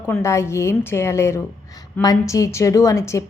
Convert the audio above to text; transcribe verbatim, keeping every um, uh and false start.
ఏం చేయలేరు. మంచి చెడు అని చెప్పి.